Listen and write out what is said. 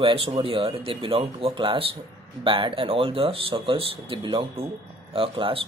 Squares over here, they belong to a class bad, and all the circles, they belong to a class.